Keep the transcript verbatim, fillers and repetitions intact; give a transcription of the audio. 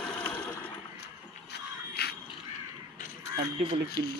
അടിപൊളി.